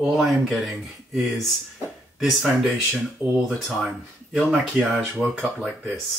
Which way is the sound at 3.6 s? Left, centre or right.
Centre.